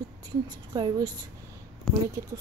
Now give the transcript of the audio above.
15 subscribers. When I get those.